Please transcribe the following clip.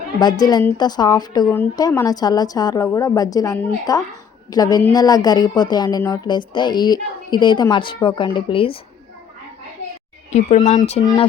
బజ్జీలు ఎంత సాఫ్ట్గా ఉంటే మన చల్లచారులో కూడా బజ్జీలు అంతా ఇట్లా వెన్నెలా కరిగిపోతాయండి నోట్లో వేస్తే. ఇదైతే మర్చిపోకండి ప్లీజ్. ఇప్పుడు మనం చిన్న.